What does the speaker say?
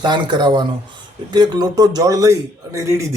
સ્નાન કરાવવાનો, એટલે એક લોટો જળ લઈ અને રેડી.